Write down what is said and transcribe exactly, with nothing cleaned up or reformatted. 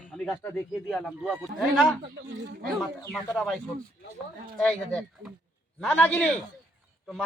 আমি গাছটা দেখিয়ে দিয়ে আলাম, দোয়া করছি। এই না, এই মাথা- মাথাটা বাই কর। এই যে দেখ না নাগিনী। তো।